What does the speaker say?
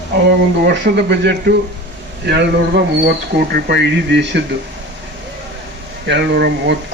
ಅವಾಗ ಒಂದು ವರ್ಷದ ಬಜೆಟ್ಟು 230 ಕೋಟಿ ರೂಪಾಯಿ, ಇಡೀ ದೇಶದ್ದು 230.